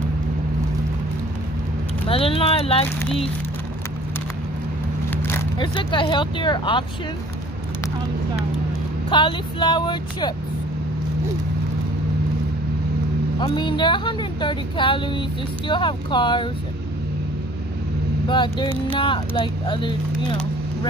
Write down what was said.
Mother-in-law likes these. It's like a healthier option. Cauliflower. Cauliflower chips. I mean, they're 130 calories. They still have carbs, but they're not like other, you know,